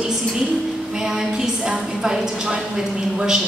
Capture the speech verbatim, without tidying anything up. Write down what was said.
E C B, may I please um, invite you to join with me in worship.